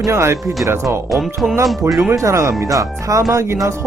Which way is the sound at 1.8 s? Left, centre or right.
Right.